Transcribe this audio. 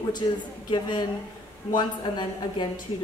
Which is given once and then again 2 to